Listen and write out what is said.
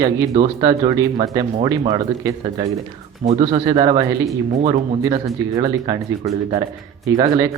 ದೋಸ್ತಾ ಜೋಡಿ ಮತ್ತೆ ಮೋಡಿ ಮಾಡೋದಕ್ಕೆ ಸಜ್ಜಾಗಿದೆ. ಮುದ್ದು ಸೊಸೆ ಧಾರಾವಾಹಿಯಲ್ಲಿ ಈ ಮೂವರು ಮುಂದಿನ ಸಂಚಿಕೆಗಳಲ್ಲಿ ಕಾಣಿಸಿಕೊಳ್ಳಲಿದ್ದಾರೆ. ಈಗಾಗಲೇ.